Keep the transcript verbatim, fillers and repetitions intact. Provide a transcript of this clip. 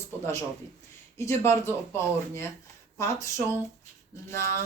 Gospodarzowi. Idzie bardzo opornie, patrzą na